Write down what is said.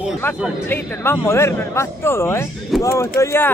El más completo, el más moderno, el más todo, ¿eh? Vamos todavía.